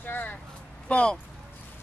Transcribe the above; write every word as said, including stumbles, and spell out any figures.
Sure. Boom.